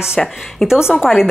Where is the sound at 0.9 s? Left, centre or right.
Centre.